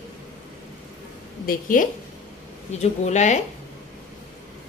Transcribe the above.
देखिए ये जो गोला है।